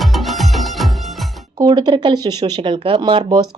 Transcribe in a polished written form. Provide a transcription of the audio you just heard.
കൂടുതുറക്കൽ ശുശ്രൂഷകൾക്ക് Mar Bosco.